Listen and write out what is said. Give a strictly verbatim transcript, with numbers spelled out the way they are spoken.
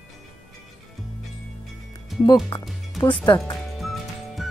Book, પુસ્તક.